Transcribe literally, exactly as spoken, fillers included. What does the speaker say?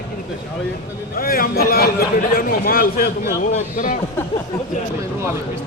એ અંબાલાલ ગઢડિયાનો માલ છે, તમે હોવો ખરા.